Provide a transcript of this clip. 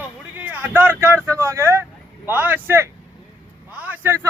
ಹುಡುಗಿ ಆಧಾರ್ ಕಾರ್ಡ್ ಸಲುವಾಗಿ ಭಾಷೆ.